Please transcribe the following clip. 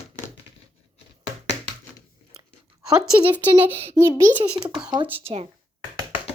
Chodźcie, dziewczyny, nie bijcie się, tylko chodźcie.